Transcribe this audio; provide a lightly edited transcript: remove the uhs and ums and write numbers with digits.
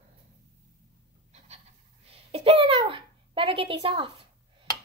It's been an hour. Better get these off.